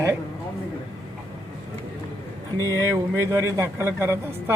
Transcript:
आहे आणि हे उमेदवारी दाखल करत असताना.